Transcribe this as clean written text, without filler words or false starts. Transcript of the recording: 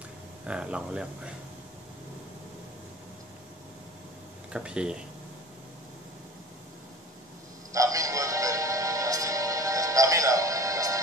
ลองเลือก ก็ play Na me work well. Na me now.